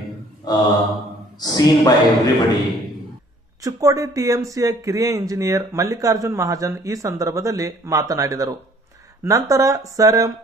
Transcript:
Seen by everybody. Chikkodi ಟಿಎಂಸಿಯ ಕಿರಿಯ engineer Mallikarjun Mahajan ಈ ಸಂದರ್ಭದಲ್ಲಿ ಮಾತನಾಡಿದರು. ನಂತರ ಸರ್ ಎಂ.